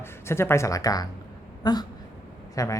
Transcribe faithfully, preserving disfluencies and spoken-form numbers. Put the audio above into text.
ฉันจะไปศาลากลาง อ่ะ ใช่ไหม